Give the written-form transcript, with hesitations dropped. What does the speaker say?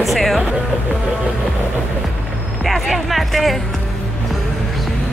Museo. Gracias, Mate.